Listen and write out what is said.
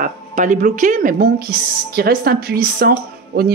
pas les bloquer, mais bon, qui restent impuissants au niveau.